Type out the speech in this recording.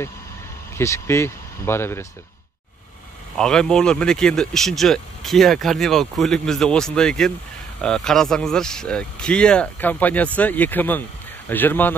Кешікпей бара бересіздер. Ағайын, бауырлар, мінекей, енді үшінші Kia Carnival көлігіміз де осындай екен. Қарасаңыздаршы, Kia компаниясы 2020.